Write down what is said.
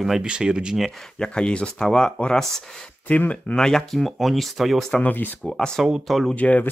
Najbliższej rodzinie, jaka jej została, oraz tym, na jakim oni stoją stanowisku. A są to ludzie